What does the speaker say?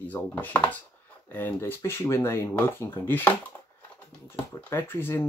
these old machines, and especially when they're in working condition. Let me just put batteries in.